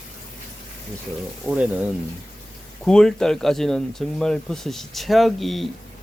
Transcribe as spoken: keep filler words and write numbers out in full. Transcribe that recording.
그래서 올해는 구월 달까지는 정말 버섯이 최악이.